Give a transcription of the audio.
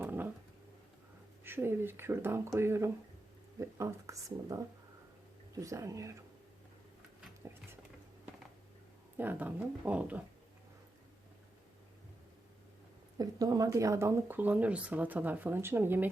Sonra şuraya bir kürdan koyuyorum ve alt kısmı da düzenliyorum. Evet. Yağdanlığım oldu. Evet, normalde yağdanlık kullanıyoruz salatalar falan için ama yemek